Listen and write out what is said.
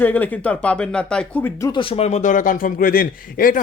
হয়ে গেলে কিন্তু আর পাবেন না, তাই খুবই দ্রুত সময়ের মধ্যে ওরা কনফার্ম করে দিন। এটা।